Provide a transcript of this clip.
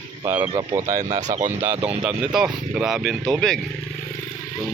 Para na po tayo nasa kondadong dam nito. Grabe ang tubig. Yung